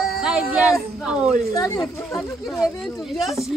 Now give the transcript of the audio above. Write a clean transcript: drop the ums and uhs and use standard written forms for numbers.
5 years old. Sharifu, sanyukira ebintu byo.